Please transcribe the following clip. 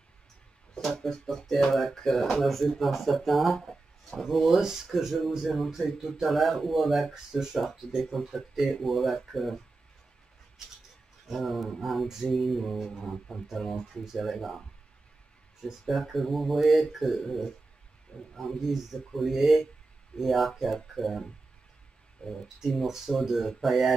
Ça peut se porter avec la jupe en satin rose que je vous ai montré tout à l'heure, ou avec ce short décontracté, ou avec un jean ou un pantalon plus élégant. J'espère que vous voyez que en guise de collier, il y a quelques petits morceaux de paillettes.